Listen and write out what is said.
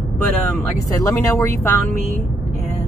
But like I said, let me know where you found me, and